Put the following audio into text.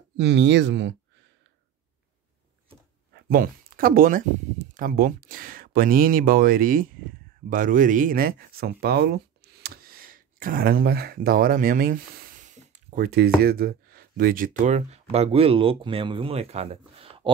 Mesmo. Bom, acabou, né? Acabou. Panini, Barueri, né? São Paulo. Caramba, da hora mesmo, hein? Cortesia do editor. Bagulho é louco mesmo, viu, molecada?